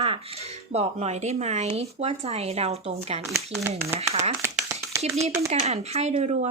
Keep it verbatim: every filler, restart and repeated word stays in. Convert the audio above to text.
บอกหน่อยได้ไหมว่าใจเราตรงกัน อี พี หนึ่งนะคะ คลิปนี้เป็นการอ่านไพ่โดยรวม